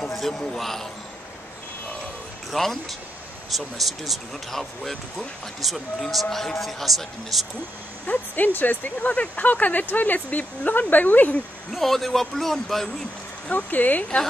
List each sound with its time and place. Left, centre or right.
0.1 s a sound: centre
0.6 s speech: centre
2.5 s speech: centre
8.1 s speech: left
11.7 s speech: centre
13.5 s speech: left